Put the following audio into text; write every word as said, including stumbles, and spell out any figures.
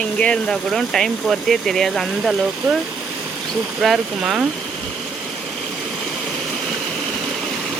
இங்கே இருந்தால் கூட டைம் போகிறதே தெரியாது, அந்த அளவுக்கு சூப்பராக இருக்குமா.